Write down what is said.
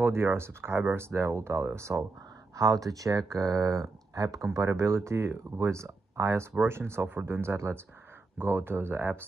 Hello dear subscribers, they will tell you so how to check app compatibility with iOS version. So for doing that, let's go to the App.